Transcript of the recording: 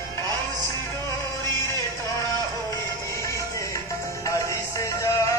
ମାଉସୀ ଡୋରିରେ ଟଣା ହୋଇ ନିଜେ ଆଜି ସେ।